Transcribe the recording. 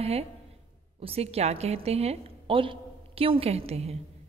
है, उसे क्या कहते हैं और क्यों कहते हैं?